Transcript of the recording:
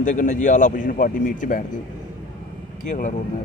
उं'दे कन्नै जी आल opposition party meet च बैठदे ओ, केह् अगला रोड मैप?